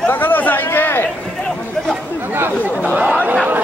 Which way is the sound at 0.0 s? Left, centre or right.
Left.